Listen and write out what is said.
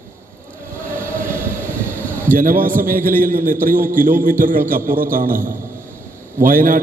ജനവാസ മേഖലയിൽ നിന്ന് എത്രയോ കിലോമീറ്ററുകൾക്കപ്പുറത്താണ് വയനാട്.